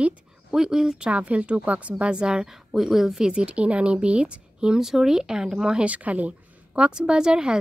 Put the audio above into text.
We will travel to Cox's Bazar. We will visit Inani Beach, Himchari and Maheshkhali. Cox's Bazar has